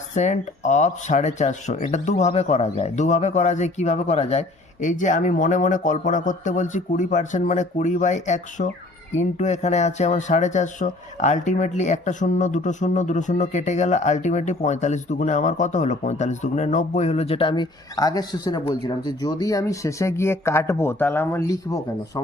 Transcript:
Percent of 450, এটা দুভাবে করা যায়। দুভাবে করা যায়, কিভাবে করা যায়? এই যে আমি মনে মনে কল্পনা করতে বলছি, 20% মানে 20 বাই 100 ইন্টু এখানে আছে আমার 450। আলটিমেটলি একটা শূন্য, দুটো শূন্য, দুটো শূন্য কেটে গেল। আলটিমেটলি 45 দুগুণে আমার কত হলো? 45 দুগুণে 90 হলো। যেটা আমি আগের সেশনে বলছিলাম যে যদি আমি শেষে গিয়ে কাটবো, তাহলে আমার লিখবো কেন?